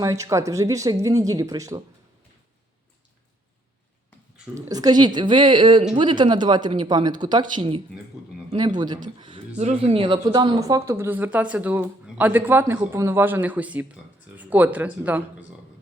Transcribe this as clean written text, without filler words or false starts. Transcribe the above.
Маю чекати? Вже більше як 2 неділі пройшло. Якщо ви хочете, Скажіть, ви будете надавати мені пам'ятку, так чи ні? Не буду надавати Не будете. пам'ятку. Ви є Зрозуміло. По даному факту буду звертатися до Ну, ви вже адекватних казали. уповноважених осіб. Так, це вже Вкотре, да. вже казали.